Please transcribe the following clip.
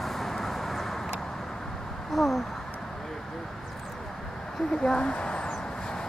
Oh. Here we are.